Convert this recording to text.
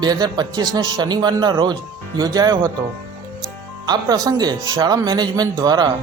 2025ને શનિવારના રોજ યોજાયો હતો. આ પ્રસંગે શાળા મેનેજમેન્ટ દ્વારા.